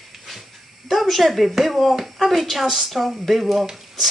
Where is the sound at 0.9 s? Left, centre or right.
Centre.